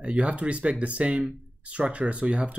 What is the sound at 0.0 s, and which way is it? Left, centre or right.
Speech, right.